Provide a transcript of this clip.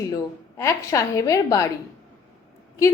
এক সাহেবের বাড়ি।